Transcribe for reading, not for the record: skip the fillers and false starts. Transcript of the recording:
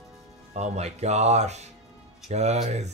Oh my gosh. Guys.